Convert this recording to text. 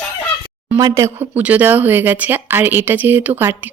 আমার দেখো পুজো দেওয়া হয়ে গেছে। আর এটা যেহেতু কার্তিক